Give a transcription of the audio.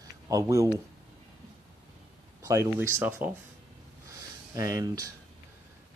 I will plate all this stuff off and